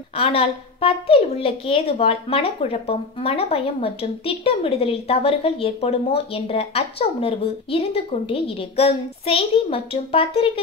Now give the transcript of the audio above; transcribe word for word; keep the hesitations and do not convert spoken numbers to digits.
ஆனால் பத்தில் உள்ள கேதுவால் மனக்குழப்பம், மனபயம் மற்றும் திட்டமிடுதலில் தவறுகள் ஏற்படுமோ என்ற அச்ச உணர்வு இருந்து கொண்டே இருக்கும். செய்தி மற்றும் பத்திரிகை.